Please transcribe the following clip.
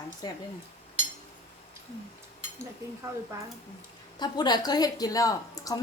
ແຊບເດ້ນີ້. อยากกินข้าวอยู่ป่า ถ้าผู้ใดเคยเฮ็ดกินแล้ว คอม